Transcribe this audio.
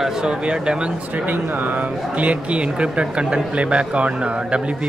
So we are demonstrating ClearKey encrypted content playback on WP